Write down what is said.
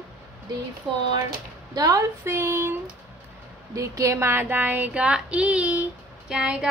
D for dolphin. D के बाद आएगा ई। क्या आएगा?